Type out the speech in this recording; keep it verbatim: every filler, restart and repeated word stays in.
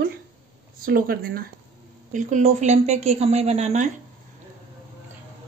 Slow कर देना, बिल्कुल लो फ्लेम पे केक हमें बनाना है।